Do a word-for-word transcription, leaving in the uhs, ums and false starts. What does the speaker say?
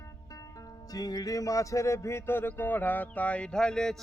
চিংড়ি মাছের ভিতর কড়া তাই ঢালে।